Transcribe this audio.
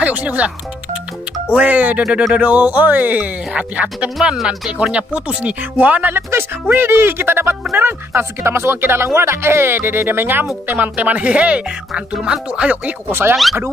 Ayo sini sayang. Weh, do, oi, hati-hati teman, nanti ekornya putus nih. Wah, nah lihat guys, widih, kita dapat beneran. Langsung kita masukkan ke dalam wadah. Dede mengamuk teman-teman. Hehe, mantul-mantul. Ayo ikut kok sayang. Aduh.